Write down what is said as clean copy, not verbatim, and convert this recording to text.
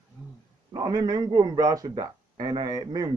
No, me ngo mbra so da. And me.